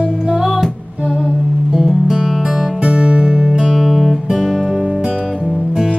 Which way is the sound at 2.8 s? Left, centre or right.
Right.